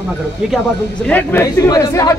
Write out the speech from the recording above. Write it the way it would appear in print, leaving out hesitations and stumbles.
ये क्या बात होगी? एक व्यक्ति वैसे।